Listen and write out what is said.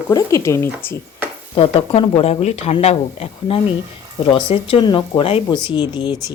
করে কেটে নিচ্ছি। ততক্ষণ বড়াগুলি ঠান্ডা হোক। এখন আমি রসের জন্য কড়াই বসিয়ে দিয়েছি।